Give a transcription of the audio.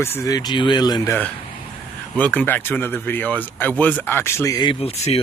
This is OGWill, and welcome back to another video. I was actually able to